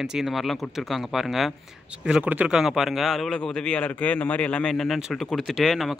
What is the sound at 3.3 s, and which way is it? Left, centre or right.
Speech, left.